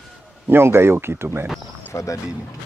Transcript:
Nyonga hiyo kitu, man. Fadhalini.